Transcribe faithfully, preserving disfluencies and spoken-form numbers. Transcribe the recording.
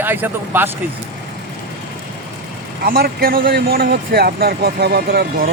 আইসা তো বাস খেয়েছি। আমার কেন জানি মনে হচ্ছে আপনার কথাবার্তার ধরন।